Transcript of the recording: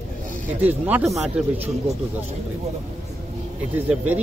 It is not a matter which should go to the Supreme Court. It is a very